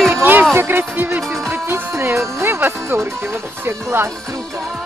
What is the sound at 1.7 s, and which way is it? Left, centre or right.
Music, right.